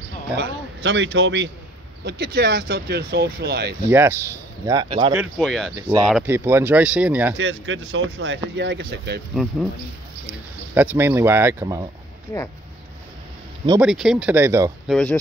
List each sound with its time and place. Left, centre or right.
0.4 s speech: right
3.9 s speech: centre
4.6 s speech: right
5.1 s speech: centre
5.8 s speech: centre
7.3 s speech: right
9.3 s speech: centre
10.7 s speech: centre
13.7 s speech: centre
14.9 s speech: centre